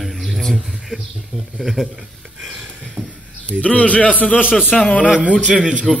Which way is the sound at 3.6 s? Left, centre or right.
Left.